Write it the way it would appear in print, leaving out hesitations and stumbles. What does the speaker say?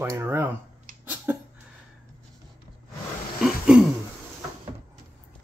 Playing around.